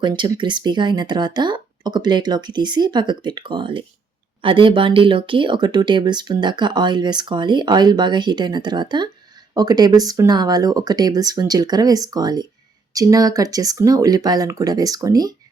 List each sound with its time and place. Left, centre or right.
0.0 s speech: centre